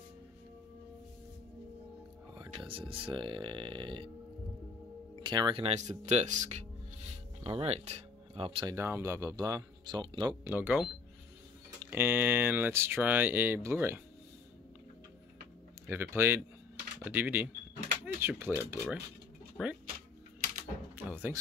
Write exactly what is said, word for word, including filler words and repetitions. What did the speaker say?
What does it say? Can't recognize the disc. All right. Upside down, blah, blah, blah. So, nope, no go. And let's try a Blu-ray. If it played a D V D, it should play a Blu-ray, right? I would think so.